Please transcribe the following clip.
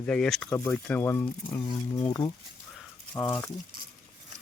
ಎಷ್ಟು ಕಬ್ಬು ಐತೆ? 1, 3, 6.